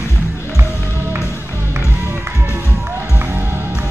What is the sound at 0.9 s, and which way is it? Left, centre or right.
Music, right.